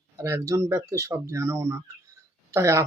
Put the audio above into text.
আর একজন ব্যক্তি সব জানেও না। তাই।